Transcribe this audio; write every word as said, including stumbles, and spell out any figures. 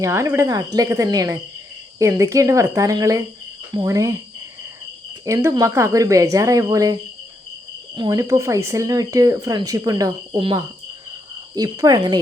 ഞാനിവിടെ നാട്ടിലൊക്കെ തന്നെയാണ്. എന്തൊക്കെയുണ്ട് വർത്താനങ്ങൾ മോനെ? എന്തുമ്മക്കാകൊരു ബേജാറായ പോലെ. മോനിപ്പോൾ ഫൈസലിനുമായിട്ട് ഫ്രണ്ട്ഷിപ്പ് ഉണ്ടോ? ഉമ്മ, ഇപ്പോഴങ്ങനെ.